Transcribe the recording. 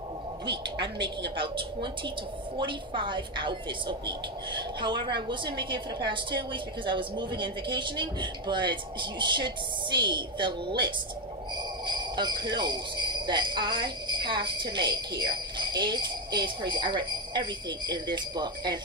Week. I'm making about 20 to 45 outfits a week. However, I wasn't making it for the past 2 weeks because I was moving and vacationing, but you should see the list of clothes that I have to make here. It is crazy. I write everything in this book, and